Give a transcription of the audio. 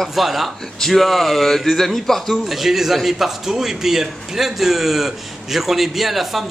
Voilà. Tu as des amis partout. J'ai des amis partout et puis il y a plein de. Je connais bien la femme.